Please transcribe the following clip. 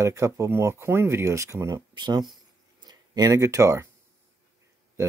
Got a couple more coin videos coming up, so, and a guitar that